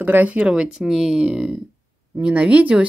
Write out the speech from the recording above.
Фотографировать не на видео.